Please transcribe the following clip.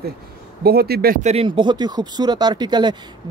बहुत ही बेहतरीन, बहुत ही खूबसूरत आर्टिकल है।